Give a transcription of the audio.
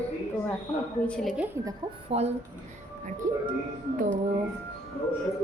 তো এখন একটু ওই ছেলেকে দেখো ফল আর কি, তো।